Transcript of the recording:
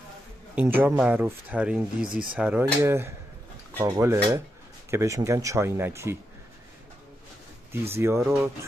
اینجا معروف ترین دیزی سرای کابله که بهش می‌گن چاینکی. دیزی ها رو.